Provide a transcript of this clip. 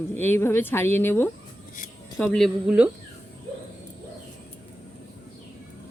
এইভাবে ছাড়িয়ে নেব সব লেবুগুলো।